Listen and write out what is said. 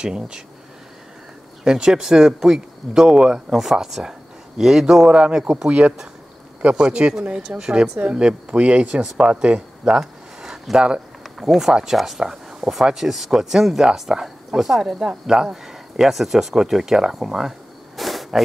5. Începi să pui două în față. Iei două rame cu puiet căpăcit și le pui aici în spate, da? Dar cum faci asta? O faci scoțând asta. Afară, da. Da? Ia să ți-o scot eu chiar acum.